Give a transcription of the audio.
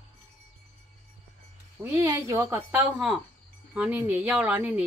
Kuv yeej yuav kom tau hos. Ho niag niam yau los niag niam